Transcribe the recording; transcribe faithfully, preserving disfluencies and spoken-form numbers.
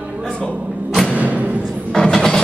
Let's go.